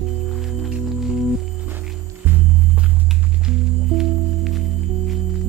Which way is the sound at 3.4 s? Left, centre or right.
Centre.